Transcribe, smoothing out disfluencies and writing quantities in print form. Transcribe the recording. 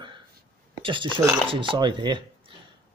Just to show you what's inside here.